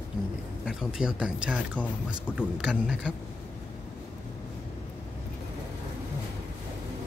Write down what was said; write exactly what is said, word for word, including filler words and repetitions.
นักท่องเที่ยวต่างชาติก็มาอุดหนุนกันนะครับ